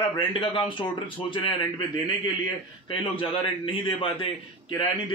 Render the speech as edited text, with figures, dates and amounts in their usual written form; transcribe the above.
आप रेंट का काम सोच रहे हैं रेंट पे देने के लिए, कई लोग ज़्यादा रेंट नहीं दे पाते, किराया नहीं दे।